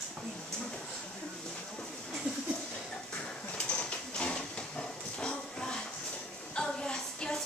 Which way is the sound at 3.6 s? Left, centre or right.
Left.